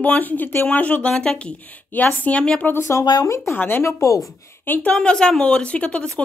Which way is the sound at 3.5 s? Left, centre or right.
Left.